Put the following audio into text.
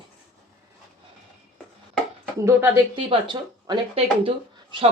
ডোটা দেখতেই পাচ্ছ অনেকটাই কিন্তু।